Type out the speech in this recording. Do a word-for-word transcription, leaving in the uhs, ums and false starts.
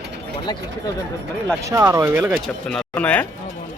One lakh sixty thousand friends. మరి లక్ష అరవై వేలుగా చెప్తున్నారు. ఉన్నాయా?